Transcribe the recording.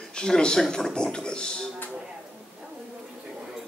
She's going to sing for the both of us.